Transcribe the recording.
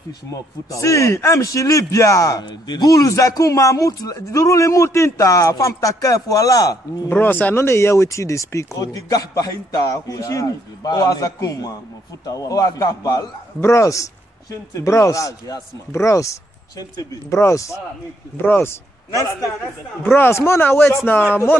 See, MC Libya. Gulu zakuma mutu duruli mutinta famta kef wala. Bros, I no dey hear wetin you dey speak o. Odigaba inta hushini o azakuma. O agaba. Bros, bros, bros, bros, bros. Next time, next time. Bros, Mona wait na.